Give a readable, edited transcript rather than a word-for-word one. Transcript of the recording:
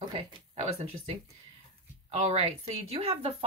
Okay, that was interesting. All right, so you do have the